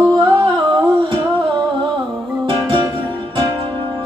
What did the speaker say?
Oh.